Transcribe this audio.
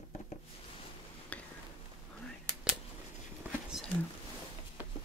Alright, so.